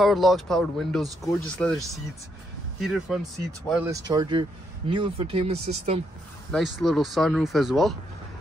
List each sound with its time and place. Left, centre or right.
0.0 s speech: centre
2.8 s speech: centre
3.9 s speech: centre
6.5 s speech: centre